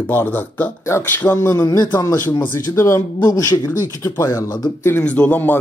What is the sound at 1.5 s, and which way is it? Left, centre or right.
Speech, left.